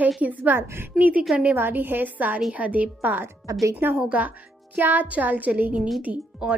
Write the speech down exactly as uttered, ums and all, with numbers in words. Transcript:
है कि इस बार नीति करने वाली है सारी हदें पार। अब देखना होगा क्या चाल चलेगी नीति और।